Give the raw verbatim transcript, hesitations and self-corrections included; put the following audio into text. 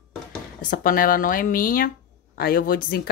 Essa panela não é minha, aí eu vou desencaixar.